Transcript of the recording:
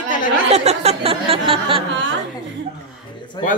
¿Cuál?